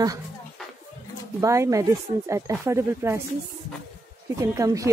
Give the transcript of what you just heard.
Buy medicines at affordable prices, you can come here.